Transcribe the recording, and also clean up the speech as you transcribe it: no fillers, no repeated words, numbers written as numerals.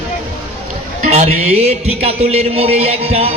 আরে টিকাটুলির মোড়ে একটা।